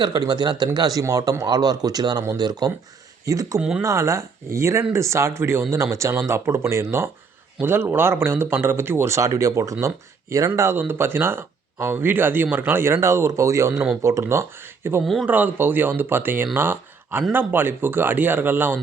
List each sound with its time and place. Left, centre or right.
0.0 s speech: right
1.1 s speech: right
1.5 s speech: right
3.2 s speech: right
3.6 s speech: centre
3.8 s speech: right
10.8 s speech: right
15.0 s speech: centre
15.3 s speech: right